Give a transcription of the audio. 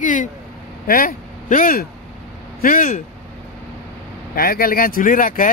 Iki. Jul. Jul. Kayak kelingan Juli ra, guys.